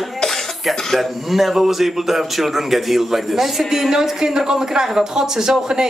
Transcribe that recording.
That never was able to have children get healed like this. Mensen die nooit kinderen konden krijgen, dat God ze zo geneest.